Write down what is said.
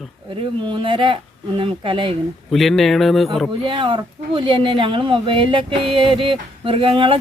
ഒരു 3:30 3:45 പുലി തന്നെയാണെന്ന്? പുലി ഉറപ്പ് പുലി തന്നെ. ഞങ്ങൾ മൊബൈലിലൊക്കെ ഈ ഒരു മൃഗങ്ങളെ.